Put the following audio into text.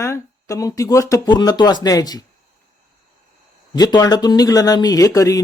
तर मग ती गोष्ट पूर्णत्वास न्यायची. जे तोंडातून निघलं ना, मी हे करीन.